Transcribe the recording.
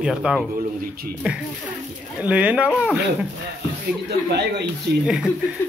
Biar tahu. Digulung siji. Lho, enak mah. Iki bae kok izin.